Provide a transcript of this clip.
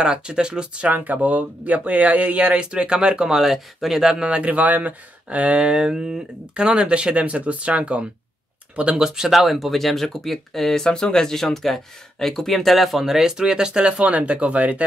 Aparat, czy też lustrzanka, bo ja rejestruję kamerką, ale do niedawna nagrywałem Canonem D700 lustrzanką. Potem go sprzedałem, powiedziałem, że kupię Samsunga S10. Kupiłem telefon, rejestruję też telefonem te covery.